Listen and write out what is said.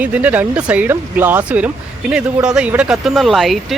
ഇതിന്റെ രണ്ട് സൈഡും ഗ്ലാസ് വരും. പിന്നെ ഇതുകൂടാതെ ഇവിടെ കത്തുന്ന ലൈറ്റ്.